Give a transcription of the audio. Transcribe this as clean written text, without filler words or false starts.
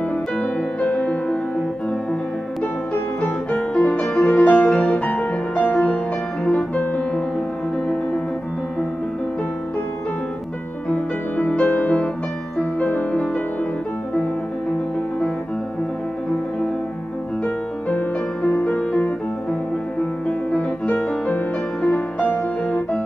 (no speech)